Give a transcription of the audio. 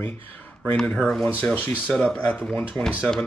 Ran into her at one sale. She's set up at the 127.